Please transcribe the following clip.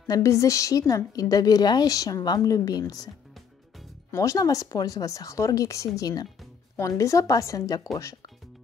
На беззащитном и доверяющем вам любимце. Можно воспользоваться хлоргексидином. Он безопасен для кошек.